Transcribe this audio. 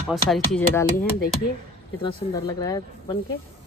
और सारी चीज़ें डाली हैं। देखिए कितना सुंदर लग रहा है बन के।